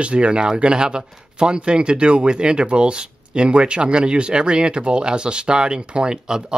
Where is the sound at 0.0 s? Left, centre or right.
Right.